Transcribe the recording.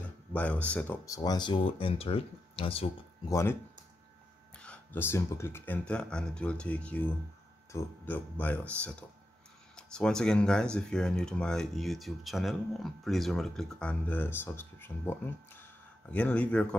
BIOS setup. So once you enter it, once you go on it, just simply click enter and it will take you to the BIOS setup. So once again guys, if you're new to my YouTube channel, please remember to click on the subscription button. Again, leave your comment.